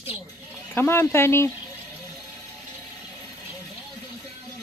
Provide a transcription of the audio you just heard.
Come on, Penny.